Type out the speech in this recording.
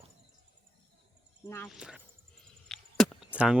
नाही. सांगू.